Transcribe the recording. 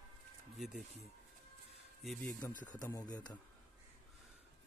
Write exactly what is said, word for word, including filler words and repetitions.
ये देखिए, ये भी एकदम से ख़त्म हो गया था।